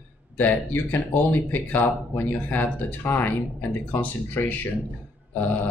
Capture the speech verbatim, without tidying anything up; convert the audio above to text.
that you can only pick up when you have the time and the concentration uh,.